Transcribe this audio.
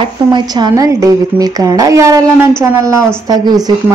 Back to my channel Day with me Kannada. ಯಾರೆಲ್ಲ ನನ್ನ ಚಾನಲ್ನ ಹೊಸದಾಗಿ ವಿಸಿಟ್.